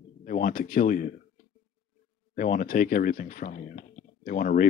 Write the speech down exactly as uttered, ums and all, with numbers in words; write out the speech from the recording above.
They want to kill you. They want to take everything from you. They want to rape.